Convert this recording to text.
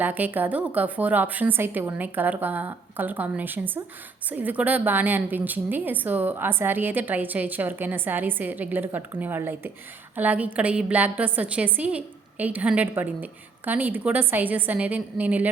బ్లాకే కాదు, ఒక 4 ఆప్షన్స్ అయితే ఉన్నాయి colour combinations. So ఇది కూడా బాగానే అనిపించింది. సో ఆ శారీ అయితే ట్రై చేయొచ్చు ఎవరికైనా శారీస్ రెగ్యులర్ కట్టుకునే వాళ్ళైతే. అలాగే ఇక్కడ ఈ బ్లాక్ డ్రెస్ వచ్చేసి 800 పడింది. కానీ ఇది కూడా సైజెస్ అనేది నేను వెళ్ళే.